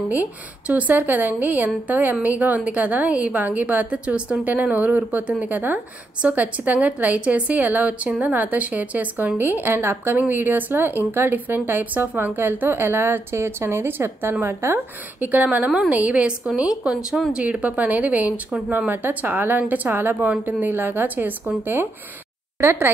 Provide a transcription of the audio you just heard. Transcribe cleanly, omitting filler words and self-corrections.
చూసారు కదండి, ఎంతో యమ్మీగా ఉంది కదా ఈ వాంగీబాత్. చూస్తుంటేనే నోరు ఊరిపోతుంది కదా. సో ఖచ్చితంగా ట్రై చేసి ఎలా వచ్చిందో నాతో షేర్ చేసుకోండి. అండ్ అప్కమింగ్ వీడియోస్లో ఇంకా different types of వంకాయలతో ఎలా చేయొచ్చు అనేది చెప్తానమాట. ఇక్కడ మనము నెయ్యి వేసుకుని కొంచెం జీడిపప్పు అనేది వేయించుకుంటున్నాం అన్నమాట. చాలా అంటే చాలా బాగుంటుంది ఇలాగా చేసుకుంటే. ట్రై.